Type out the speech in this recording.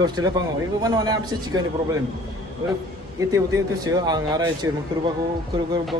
Hostel pango. Ibu mano ane apse chikani problem. Ete ute ute se ang ara che kuruba ko kuruba.